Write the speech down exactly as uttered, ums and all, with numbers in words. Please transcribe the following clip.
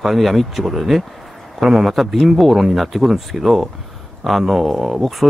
会の闇っていうことでね、これもまた貧乏論になってくるんですけど、あの、僕そう